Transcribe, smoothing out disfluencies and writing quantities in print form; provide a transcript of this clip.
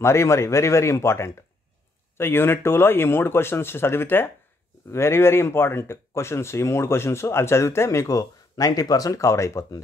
మరీ మరీ very very important. So unit 2లో ఈ 3 క్వశ్చన్స్ చదివితే very very important questions, ఈ 3 క్వశ్చన్స్ అవి చదివితే మీకు 90% కవర్ అయిపోతుంది.